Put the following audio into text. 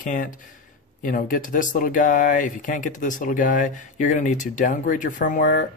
Can't, get to this little guy, if you can't get to this little guy, you're going to need to downgrade your firmware.